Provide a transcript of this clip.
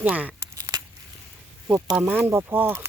หญ้า งบประมาณบ่พอ